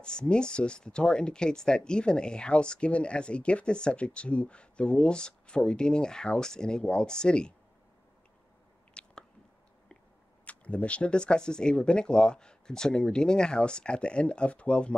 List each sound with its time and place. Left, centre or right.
0.0 s speech: left
9.0 s biting: left
10.4 s speech: left